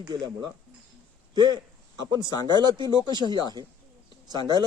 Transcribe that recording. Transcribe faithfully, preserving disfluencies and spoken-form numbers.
गेल्यामुळं ते आपण सांगायला ती लोकशाही आहे, सांगायला.